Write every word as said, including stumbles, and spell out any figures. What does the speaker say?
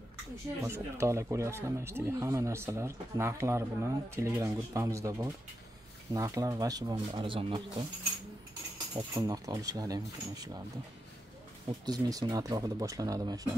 Bosh o'rtoqlar, ko'ryapsizlar, mana shu yerdagi hamma narsalar narxlari bilan Telegram gruppamizda bor. Narxlar vashi bomba arzon narxda. Optim narxda olishlari ham mumkin mana shularni. o'ttiz ming so'm atrofida boshlanadi mana shular.